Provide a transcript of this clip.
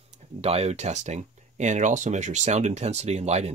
diode testing, and it also measures sound intensity and light